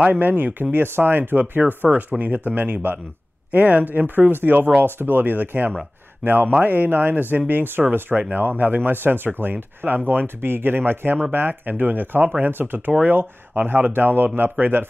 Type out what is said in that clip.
iMenu can be assigned to appear first when you hit the menu button, and improves the overall stability of the camera. Now, my A9 is in being serviced right now. I'm having my sensor cleaned. I'm going to be getting my camera back and doing a comprehensive tutorial on how to download and upgrade that.